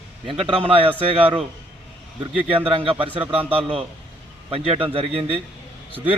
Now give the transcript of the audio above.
Venkataramana SI గారు దుర్గి కేంద్రంగా పరిసర ప్రాంతాల్లో పనిచేయడం జరిగింది. సుదీర్ఘ.